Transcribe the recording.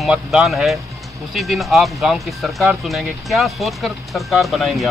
मतदान है, उसी दिन आप गांव की सरकार चुनेंगे, क्या सोचकर सरकार बनाएंगे?